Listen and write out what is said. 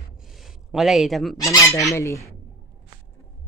Olha aí, da madame ali.